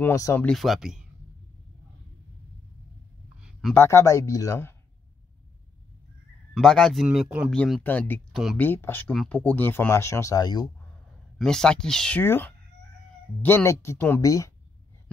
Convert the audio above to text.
An sanble frape. M pa ka bay bilan. M pa ka di n men konbyen m tande k tonbe paske m poko gen enfòmasyon sa yo. Men sa ki sur, gen nèg ki tonbe.